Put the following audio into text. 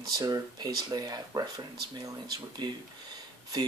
Insert, page layout, reference, mailings, review, view.